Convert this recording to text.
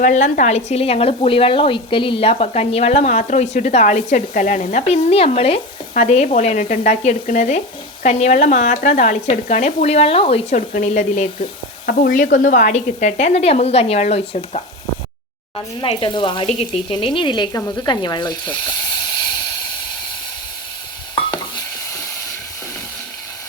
വെള്ളം താളിച്ചിൽ ഞങ്ങൾ പുളിവെള്ളം ഒഴിക്കലില്ല, കഞ്ഞിവെള്ളം മാത്രം ഒഴിച്ചിട്ട് താളിച്ചെടുക്കലാണ്. അപ്പോൾ ഇന്ന് നമ്മൾ അതേപോലെയാണ് കേട്ടോ ഉണ്ടാക്കിയെടുക്കുന്നത്. കഞ്ഞിവെള്ളം മാത്രം താളിച്ചെടുക്കുകയാണെങ്കിൽ പുളിവെള്ളം ഒഴിച്ചെടുക്കണില്ല ഇതിലേക്ക്. അപ്പോൾ ഉള്ളിയൊക്കെ ഒന്ന് വാടി കിട്ടട്ടെ, എന്നിട്ട് നമുക്ക് കഞ്ഞിവെള്ളം ഒഴിച്ചെടുക്കാം. നന്നായിട്ടൊന്ന് വാടി കിട്ടിയിട്ടുണ്ട്. ഇനി ഇതിലേക്ക് നമുക്ക് കഞ്ഞിവെള്ളം ഒഴിച്ചു കൊടുക്കാം.